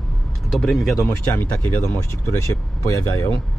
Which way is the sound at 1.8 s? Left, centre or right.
Left.